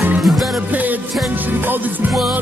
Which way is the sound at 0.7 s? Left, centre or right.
Right.